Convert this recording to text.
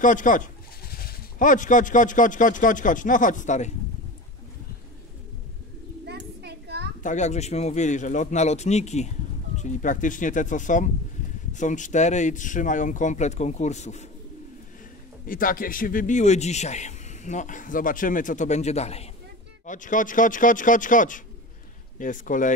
Chodź, chodź. Chodź, chodź, chodź, chodź, chodź, chodź, chodź. No chodź, stary. Dlaczego? Tak jak żeśmy mówili, że lot na lotniki, czyli praktycznie te co są, są 4 i 3 mają komplet konkursów. I takie się wybiły dzisiaj. No, zobaczymy, co to będzie dalej. Chodź, chodź, chodź, chodź, chodź, chodź. Jest kolejny.